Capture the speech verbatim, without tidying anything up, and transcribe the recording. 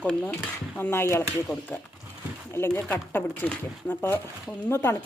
ഒന്ന് നന്നായി ഇളക്കി കൊടുക്കുക, അല്ലെങ്കിൽ കട്ട പിടിച്ചിരിക്കും. അപ്പോൾ ഒന്ന് തണുത്ത്.